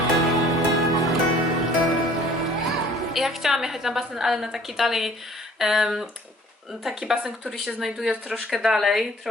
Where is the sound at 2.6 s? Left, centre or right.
Centre.